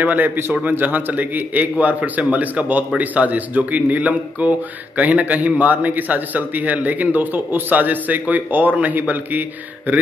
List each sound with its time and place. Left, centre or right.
0.0 s a man's voice: right